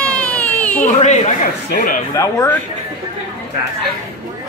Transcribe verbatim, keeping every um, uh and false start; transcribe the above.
Great, I got a soda. Will that work? Fantastic.